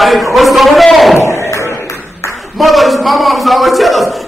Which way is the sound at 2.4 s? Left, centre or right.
Centre.